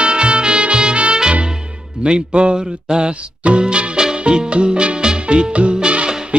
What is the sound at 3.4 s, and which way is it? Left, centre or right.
Music, right.